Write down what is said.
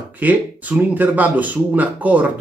Che su un intervallo, su un accordo.